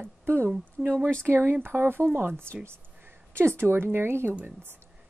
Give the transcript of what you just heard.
Boom, no more scary and powerful monsters. Just ordinary humans.